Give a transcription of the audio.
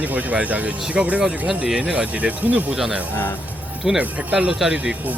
걸지 말자. 지갑을 해가지고 하는데 얘네가 이제 내 돈을 보잖아요. 돈에 100달러짜리도 있고.